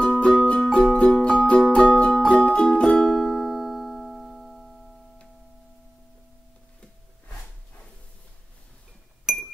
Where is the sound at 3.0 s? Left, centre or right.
Centre.